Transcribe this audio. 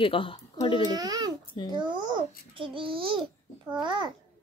କହ, ଖଡ଼ିରେ ଦେଖ। 1, 2, 3, 4।